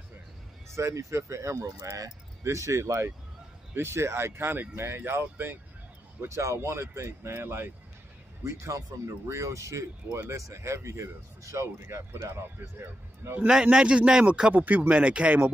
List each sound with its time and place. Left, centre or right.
0.7 s speech: right
3.7 s speech: right
6.2 s speech: right
8.5 s speech: right
13.5 s a man's voice: centre
14.5 s speech: right